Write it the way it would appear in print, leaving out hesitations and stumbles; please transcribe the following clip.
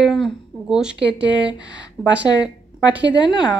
গোশ কেটে বাসায় পাঠিয়ে দেয় না।